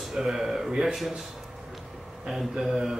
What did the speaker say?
Reactions, and.